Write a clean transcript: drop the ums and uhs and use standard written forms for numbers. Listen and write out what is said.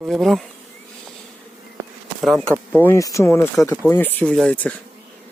Вибрав. Рамка повністю, можна сказати, повністю в яйцях.